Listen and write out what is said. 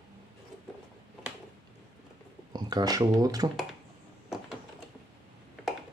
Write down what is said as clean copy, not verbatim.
Encaixa o outro.